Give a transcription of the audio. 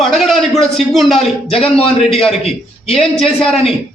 అడగడానికి కూడా సిగ్గుండాలి జగన్మోహన్ రెడ్డి గారికి. ఏం చేశారని?